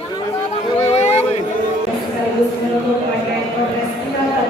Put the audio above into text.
Sekaligus menutup rangkaian Kongres.